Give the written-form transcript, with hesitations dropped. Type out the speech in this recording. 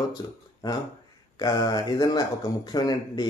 కావచ్చు, ఏదన్నా ఒక ముఖ్యమైనటువంటి.